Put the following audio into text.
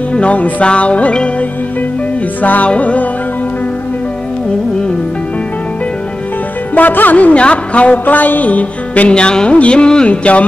น้องสาวเอ้ยสาวเอ้ย บ่ทันยับเข้าใกล้เป็นหยังยิ้มเจ้า